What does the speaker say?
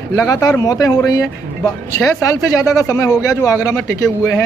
लगातार मौतें हो रही हैं। 6 साल से ज़्यादा का समय हो गया जो आगरा में टिके हुए हैं।